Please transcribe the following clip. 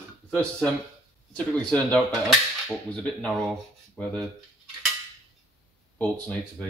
The first attempt typically turned out better, but was a bit narrow where the bolts need to be.